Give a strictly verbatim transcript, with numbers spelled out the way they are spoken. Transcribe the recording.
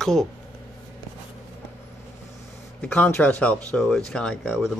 Cool. The contrast helps, so it's kinda like, uh, with the